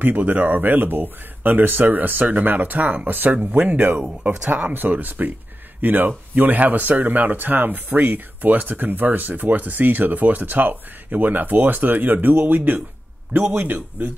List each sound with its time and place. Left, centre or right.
0.0 s speech: right